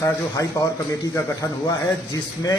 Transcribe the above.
जो high power committee का गठन हुआ है, जिसमें।